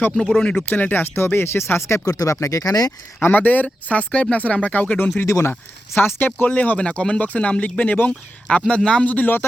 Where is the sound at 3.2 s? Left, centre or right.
Left.